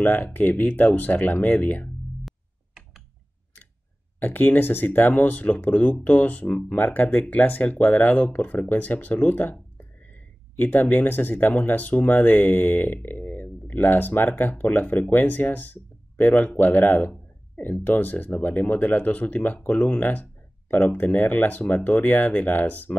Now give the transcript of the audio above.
Que evita usar la media. Aquí necesitamos los productos marcas de clase al cuadrado por frecuencia absoluta y también necesitamos la suma de las marcas por las frecuencias, pero al cuadrado. Entonces nos valemos de las dos últimas columnas para obtener la sumatoria de las